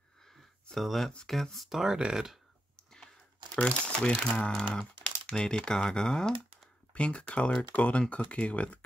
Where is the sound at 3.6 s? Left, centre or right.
Centre.